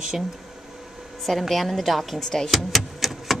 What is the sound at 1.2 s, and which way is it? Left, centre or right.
Speech, centre.